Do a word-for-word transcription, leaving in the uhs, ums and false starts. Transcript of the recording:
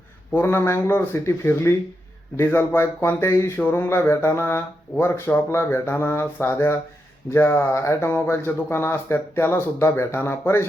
पूर्ण मँगलोर सिटी फिरली, diesel pipe कोणत्याही शोरूमला भेटाना, वर्कशॉपला भेटाना, साध्या ज्या ॲटोमोबाईलच्या दुकानं असतात त्यालासुद्धा भेटाना. परेशान.